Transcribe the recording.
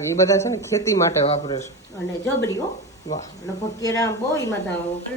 એ બધા છે ને ખેતી માટે વાપરે છે. અને જબરી હો. વાહ. લગભગ કેરા બહુ એમાં તો.